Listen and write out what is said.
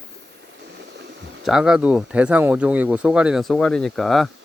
작아도 대상 어종이고 쏘가리는 쏘가리니까.